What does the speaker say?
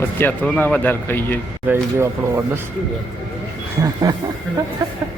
પછી ત્યાં તો ના વધારે ખાઈ જાય. જો આપણો ઓર્ડર.